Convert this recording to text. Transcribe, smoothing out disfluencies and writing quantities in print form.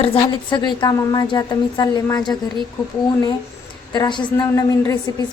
तर झालीत सगळी कामं माझी, आता मी चालले माझ्या घरी. खूप ऊन आहे. तर असेच नवनवीन रेसिपीज.